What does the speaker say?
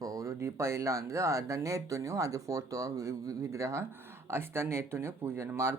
ದೀಪ ಇಲ್ಲ ಅಂದರೆ ಅದನ್ನೇ ಇಟ್ಟು ನೀವು ಹಾಗೆ ಫೋಟೋ ವಿಗ್ರಹ ಅಷ್ಟನ್ನೇ ಇಟ್ಟು ನೀವು ಪೂಜೆಯನ್ನು.